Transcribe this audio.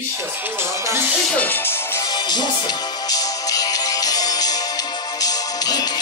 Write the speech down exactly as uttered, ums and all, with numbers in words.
Ixi, as coisas lá tá... Eita! Nossa!